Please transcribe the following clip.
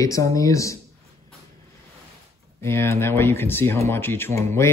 On these, and that way you can see how much each one weighs.